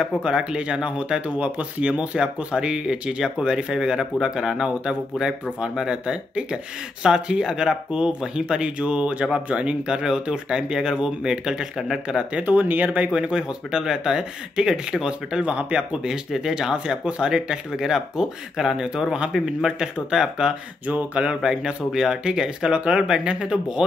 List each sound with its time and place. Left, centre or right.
0.0 s speech: right
1.9 s speech: right
9.8 s speech: right
12.4 s speech: right
13.1 s speech: right
15.4 s speech: right
16.1 s speech: centre
20.8 s speech: right
21.4 s speech: centre